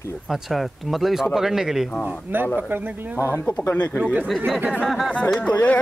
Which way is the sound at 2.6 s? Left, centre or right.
Right.